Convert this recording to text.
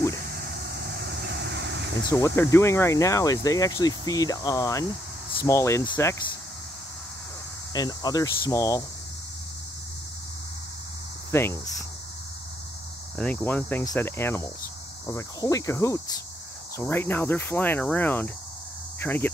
And so what they're doing right now is they actually feed on small insects and other small things. I think one thing said animals. I was like, holy cahoots. So right now they're flying around trying to get